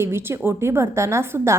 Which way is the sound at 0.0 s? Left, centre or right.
Right.